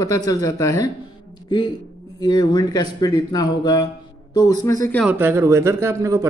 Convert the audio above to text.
पता चल जाता है कि ये विंड का स्पीड इतना होगा। तो उसमें से क्या होता है, अगर वेदर का अपने को